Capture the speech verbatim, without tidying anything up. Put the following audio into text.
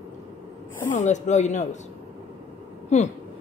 Come on, let's blow your nose. Hmm.